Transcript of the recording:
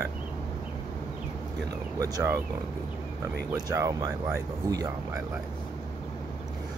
You know, what y'all gonna do. I mean, what y'all might like or who y'all might like.